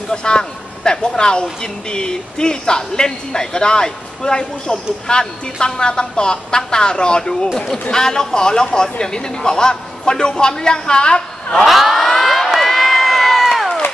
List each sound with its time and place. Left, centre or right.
0.1 s a man's voice: left
11.6 s a sound: centre
12.5 s crowd: centre